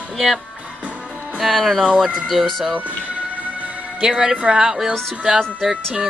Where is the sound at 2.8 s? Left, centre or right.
Right.